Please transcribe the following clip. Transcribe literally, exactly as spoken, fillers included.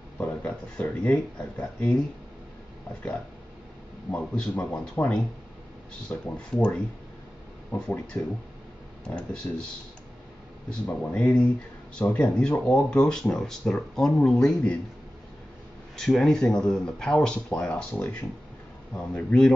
But I've got the thirty-eight, I've got eighty, I've got my, this is my one twenty, this is like one forty, one forty-two. All right, this is, this is my one eighty. So again, these are all ghost notes that are unrelated to anything other than the power supply oscillation. Um, they really don't.